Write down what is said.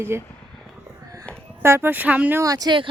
যে তারপর সামনেও আছে।